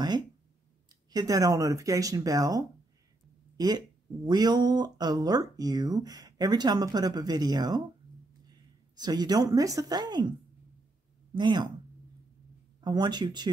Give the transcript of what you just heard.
Hit that all notification bell. It will alert you every time I put up a video so you don't miss a thing. Now, I want you to